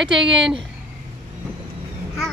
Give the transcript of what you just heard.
Hi, Tegan.